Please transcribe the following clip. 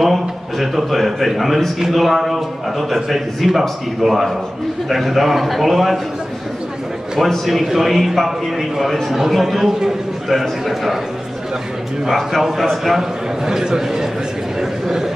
Že toto je 5 amerických dolárov a toto je 5 zimbabských dolárov. Takže dávam to kolovať. Povedzte mi, ktorý papierik má väčšiu hodnotu. To je asi taká ľahká otázka.